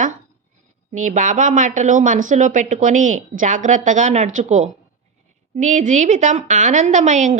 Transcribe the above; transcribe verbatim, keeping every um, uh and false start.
నీ బాబా మాటలు మనసులో పెట్టుకొని జాగ్రత్తగా నడుచుకో. నీ జీవితం ఆనందమయంగా.